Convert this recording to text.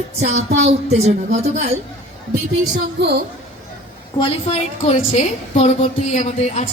চাপা উত্তেজনা। গতকাল বিপি সংঘ কোয়ালিফাইড করেছে পরবর্তী আমাদের আজ।